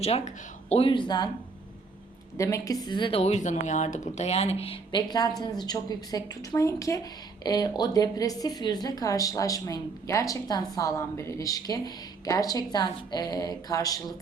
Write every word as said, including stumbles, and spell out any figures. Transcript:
O yüzden demek ki size de o yüzden uyardı burada. Yani beklentinizi çok yüksek tutmayın ki e, o depresif yüzle karşılaşmayın. Gerçekten sağlam bir ilişki. Gerçekten e, karşılıklı.